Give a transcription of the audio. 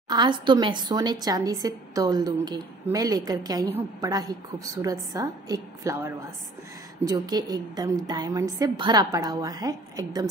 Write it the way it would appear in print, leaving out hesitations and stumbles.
आज तो मैं सोने चांदी से तोल दूंगी। मैं लेकर के आई हूँ बड़ा ही खूबसूरत सा एक फ्लावर वास, जो कि एकदम डायमंड से भरा पड़ा हुआ है, एकदम।